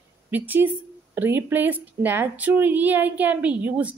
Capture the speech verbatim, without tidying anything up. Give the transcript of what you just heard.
Which is replaced naturally and can be used.